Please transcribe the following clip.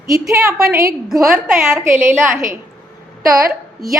इथे आपण एक घर तयार केलेलं आहे. तर या.